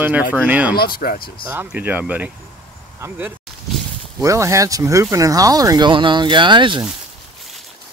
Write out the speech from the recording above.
In there for an M. I love scratches. Good job, buddy. I'm good. Well, I had some hooping and hollering going on, guys, and